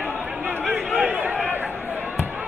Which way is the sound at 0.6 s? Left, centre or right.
Centre.